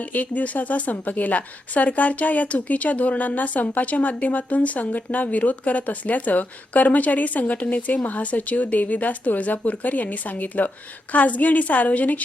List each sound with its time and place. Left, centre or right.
0.1 s speech: left